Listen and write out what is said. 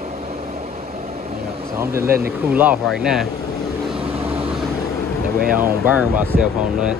Yeah, so I'm just letting it cool off right now. That way I don't burn myself on nothing.